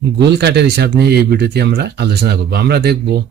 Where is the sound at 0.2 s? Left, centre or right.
Right.